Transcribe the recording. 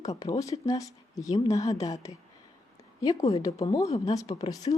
Просить нас їм нагадати. Якої допомоги в нас попросили?